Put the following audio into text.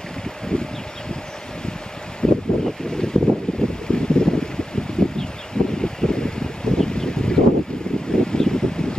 (no speech)